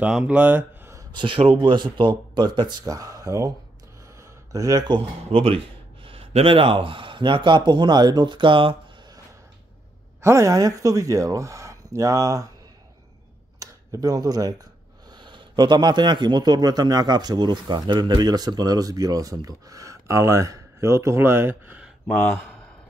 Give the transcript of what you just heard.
Tamhle sešroubuje se to pecka, jo. Takže jako dobrý. Jdeme dál. Nějaká pohonná jednotka. Hele, já jak to viděl, jak bych vám to řekl. Jo, tam máte nějaký motor, bude tam nějaká převodovka. Nevím, neviděl jsem to, nerozbíral jsem to. Ale jo, tohle má.